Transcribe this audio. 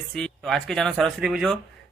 এসেছি। তো আজকে জানো সরস্বতী পুজো।